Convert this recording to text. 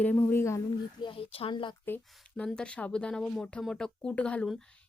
मोहरी घालून घेतली आहे, छान लागते. नंतर साबुदाणा व मोठं मोठं कूट घालून.